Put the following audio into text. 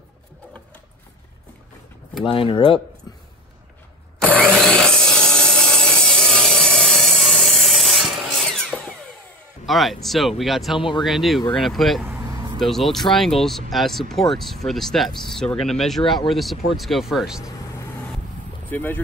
Line her up. All right, so we got to tell them what we're gonna do. We're gonna put those little triangles as supports for the steps. So we're gonna measure out where the supports go first. So we measured